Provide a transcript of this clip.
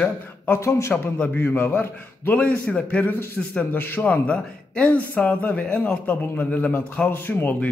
Atom çapında büyüme var. Dolayısıyla periyodik sistemde şu anda en sağda ve en altta bulunan element kalsiyum olduğu